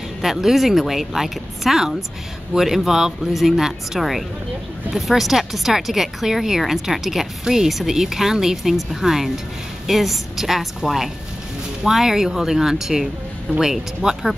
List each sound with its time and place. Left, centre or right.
0.2 s speech: centre